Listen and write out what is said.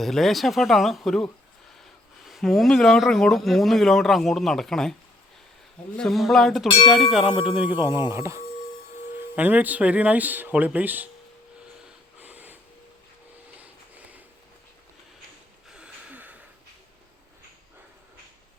ലേശം എഫേർട്ടാണ്. ഒരു 3 കിലോമീറ്റർ ഇങ്ങോട്ടും 3 കിലോമീറ്റർ അങ്ങോട്ടും നടക്കണേ. സിമ്പിളായിട്ട് തുള്ളിച്ചാടി കയറാൻ പറ്റുമെന്ന് എനിക്ക് തോന്നണില്ല കേട്ടോ. Anyway, it's very nice holy place.